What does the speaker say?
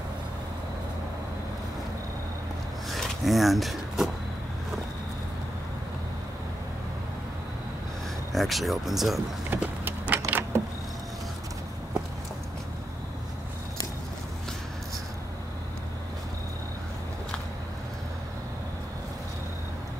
And it actually opens up.